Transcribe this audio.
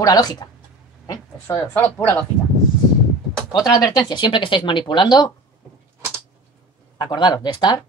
Pura lógica, ¿eh? Solo pura lógica. Otra advertencia, siempre que estéis manipulando, acordaros de estar